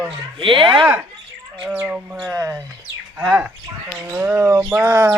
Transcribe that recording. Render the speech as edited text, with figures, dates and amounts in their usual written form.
એ. હા.